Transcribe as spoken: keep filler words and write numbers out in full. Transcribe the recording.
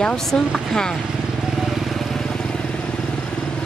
Giáo xứ Bắc Hà.